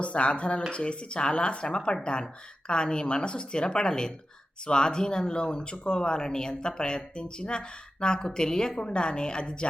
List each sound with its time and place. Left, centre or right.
0.0 s speech: left